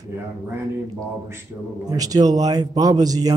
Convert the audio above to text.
Yeah, Randy and Bob are still alive. They're still alive. Bob was a young.